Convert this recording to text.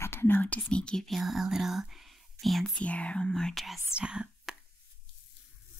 I don't know, just make you feel a little fancier or more dressed up.